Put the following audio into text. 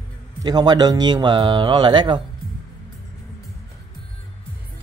Chứ không phải đơn nhiên mà nó lại đắt đâu.